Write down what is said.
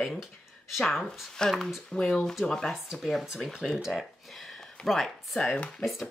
Shout and we'll do our best to be able to include it. Right, so Mr.